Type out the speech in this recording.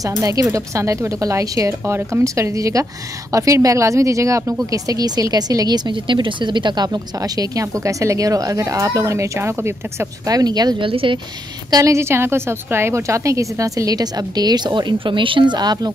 पसंद आएगी। वीडियो पसंद आए तो वीडियो को लाइक, शेयर और कमेंट्स कर दीजिएगा और फीडबैक लाजमी दीजिएगा आप लोगों को किस तरह की सेल कैसी लगी। इसमें जितने भी ड्रेसेस अभी तक आप लोगों के साथ शेयर किए आपको कैसे लगे। और अगर आप लोगों ने मेरे चैनल को भी अब तक सब्सक्राइब नहीं किया तो जल्दी से कर लीजिए चैनल को सब्सक्राइब। और चाहते हैं कि इसी तरह से लेटेस्ट अपडेट्स और इन्फॉर्मेशन आप लोग।